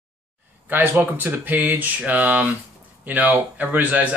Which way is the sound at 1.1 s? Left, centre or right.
Right.